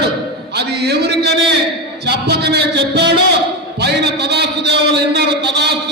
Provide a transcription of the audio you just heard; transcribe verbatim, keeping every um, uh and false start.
అది ఎవరికనే చెప్పకనే చెప్పాడు. పైన తదాస్తు దేవతలు విన్నారు. తదాస్తు.